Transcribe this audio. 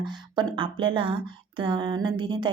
पण आपल्याला नंदिनी.